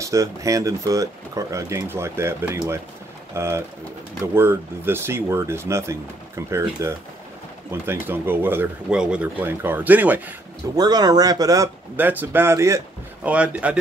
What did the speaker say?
Hand and foot, games like that. But anyway, the C word is nothing compared to when things don't go well with her playing cards. Anyway, we're going to wrap it up. That's about it. Oh, I did.